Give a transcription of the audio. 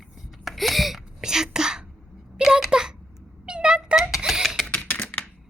Bir dakika. Bir dakika. Bir dakika.